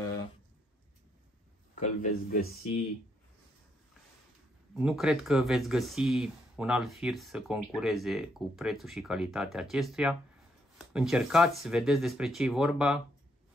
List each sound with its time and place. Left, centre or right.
1.8 s speech: left
4.7 s speech: centre